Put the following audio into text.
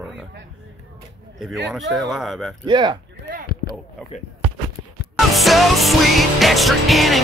If you want to stay alive after. Yeah. Oh, okay. I'm so sweet, extra inning.